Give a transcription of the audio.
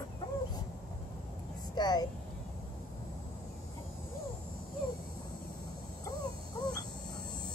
Stay.